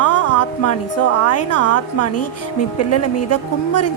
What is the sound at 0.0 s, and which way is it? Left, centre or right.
A woman's voice, left.